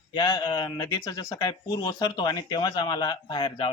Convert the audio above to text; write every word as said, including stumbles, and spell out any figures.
या अ, नदीचं जसं काय पूर ओसरतो आणि तेव्हाच आम्हाला बाहेर जावं.